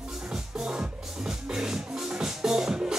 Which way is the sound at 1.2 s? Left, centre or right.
Centre.